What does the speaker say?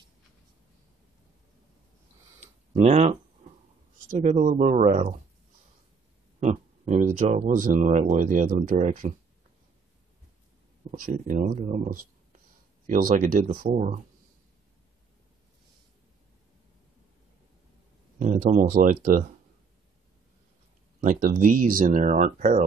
Now, still got a little bit of a rattle. Huh, maybe the jaw was in the right way the other direction. Well, shoot, you know what? It almost feels like it did before. Yeah, it's almost like the V's in there aren't parallel.